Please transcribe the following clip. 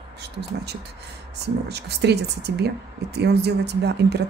Что значит семерочка? Встретится тебе, и он сделает тебя императрицей.